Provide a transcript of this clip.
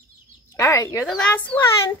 All right, you're the last one.